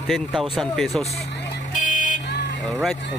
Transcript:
10,000 pesos. Alright.